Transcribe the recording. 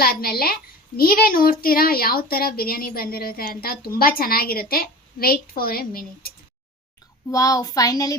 ಆದಮೇಲೆ ನೀವೇ ನೋಡ್ತೀರಾ ಯಾವ ಥರ ಬಿರಿಯಾನಿ ಬಂದಿರುತ್ತೆ ಅಂತ. ತುಂಬ ಚೆನ್ನಾಗಿರುತ್ತೆ. Wait for a minute. Wow, finally.